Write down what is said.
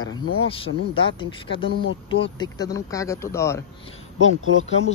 Nossa, não dá, tem que ficar dando motor, tem que estar dando carga toda hora. Bom, colocamos.